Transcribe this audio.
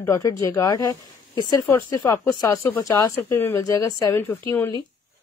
Dotted जेगार्ड है। ये सिर्फ और सिर्फ आपको 750 रुपये में मिल जाएगा, 750 ओनली।